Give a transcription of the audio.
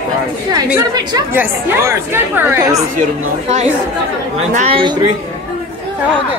Yeah, do you want a picture? Yes. Yeah, go for it. What is your number? 5 9 3.